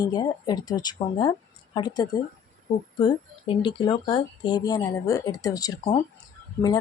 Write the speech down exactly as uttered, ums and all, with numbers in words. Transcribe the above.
நீங்கள் எடுத்து வச்சுக்கோங்க. அடுத்தது உப்பு ரெண்டு கிலோவுக்கு தேவையான அளவு எடுத்து வச்சுருக்கோம். மிள.